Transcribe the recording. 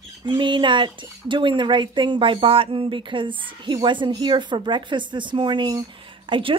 Me not doing the right thing by Botan because he wasn't here for breakfast this morning. I just